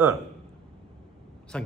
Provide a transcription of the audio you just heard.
うん。